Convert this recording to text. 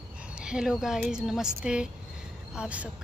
Hello guys, नमस्ते। आप सब।